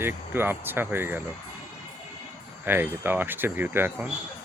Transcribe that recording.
একটু আবছা হয়ে গেল। এই যে তাও আসছে ভিউটা এখন।